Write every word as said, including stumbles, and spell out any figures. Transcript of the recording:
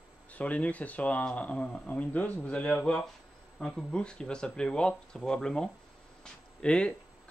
Sur Linux et sur un, un, un Windows, vous allez avoir un cookbook qui va s'appeler Word, très probablement. Et